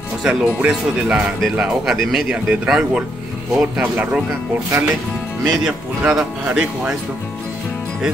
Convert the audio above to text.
O sea, lo grueso de la hoja de media, de drywall o tabla roca, cortarle media pulgada parejo a esto.